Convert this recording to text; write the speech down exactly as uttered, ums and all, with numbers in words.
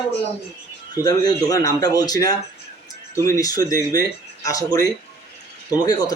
শুধু আমি কিন্তু দোকানের নামটা বলছি না, তুমি নিশ্চয়ই দেখবে, আশা করি তোমাকে কত।